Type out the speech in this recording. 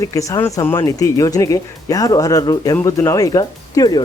ಕಿಸಾನ್ ಸಮ್ಮಾನ್ ನಿಧಿ ಯೋಜನೆಗೆ ಯಾರು ಅರ್ಹರು ಎಂಬುದು ನಾವೀಗ ತಿಳಿಯೋಣ.